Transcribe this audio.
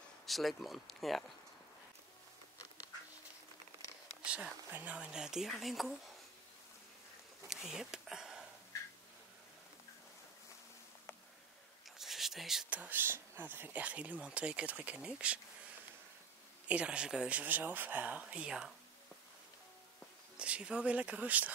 Is leuk man, ja. Zo, ik ben nou in de dierenwinkel. Yep. Dat is dus deze tas. Nou, dat vind ik echt helemaal 2 keer 3 keer niks. Iedereen zijn keuze vanzelf. Ja, ja. Het is hier wel weer lekker rustig.